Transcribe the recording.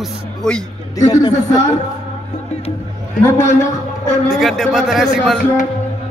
Oy, diggante Idrissa Sarr moom mooy wax au nom de la diggante Badara Simal. Délégation.